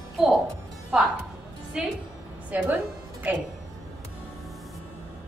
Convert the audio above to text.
4, 5, 6, 7, 8.